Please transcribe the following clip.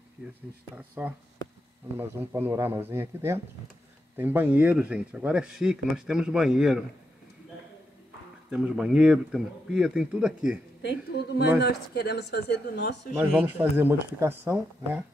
Aqui a gente está só dando mais um panoramazinho aqui dentro. Tem banheiro, gente. Agora é chique, nós temos banheiro. Temos banheiro, temos pia, tem tudo aqui. Tem tudo, mas nós queremos fazer do nosso jeito. Nós vamos fazer modificação, né?